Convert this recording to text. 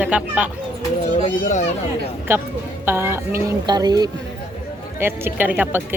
കപ്പ കപ്പ മീൻ കറി, ഇറച്ചിക്കറി കപ്പക്ക്.